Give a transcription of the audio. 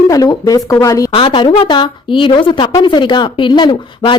వేసుకోవాలి. ఆ తరువాత ఈ రోజు తప్పనిసరిగా పిల్లలు వారి